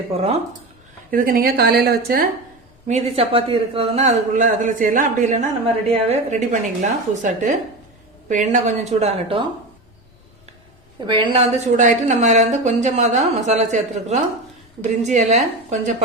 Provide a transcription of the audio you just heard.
போகிறோம். இதுக்கு நீங்கள் காலையில் வச்ச மீதி சப்பாத்தி இருக்கிறதுனா அதுக்குள்ளே அதில் செய்யலாம். அப்படி இல்லைன்னா நம்ம ரெடியாகவே ரெடி பண்ணிக்கலாம் புதுசாட்டு. இப்போ எண்ணெய் கொஞ்சம் சூடாகட்டும். இப்போ எண்ணெய் வந்து சூடாகிட்டு நம்ம அதில் வந்து கொஞ்சமாக தான் மசாலா சேர்த்துருக்குறோம். பிரிஞ்சி இலை, கொஞ்சம்.